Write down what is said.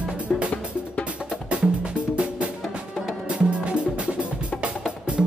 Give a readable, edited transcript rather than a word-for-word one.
(no speech)